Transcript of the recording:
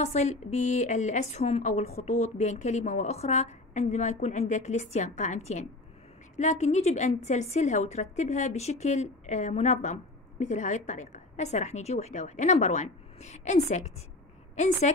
فصل بالأسهم أو الخطوط بين كلمة وأخرى عندما يكون عندك لستين، قائمتين، لكن يجب أن تسلسلها وترتبها بشكل منظم مثل هاي الطريقة. هسه راح نيجي وحدة وحدة. Number 1، insect. Insect.